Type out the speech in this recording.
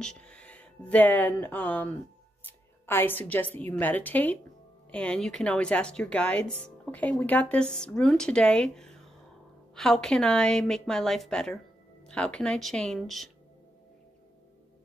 Then I suggest that you meditate, and you can always ask your guides, okay, we got this rune today. How can I make my life better? How can I change?